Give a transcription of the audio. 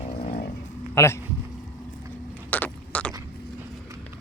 હાલે.